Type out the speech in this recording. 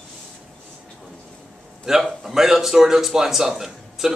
Yep, a made-up story to explain something.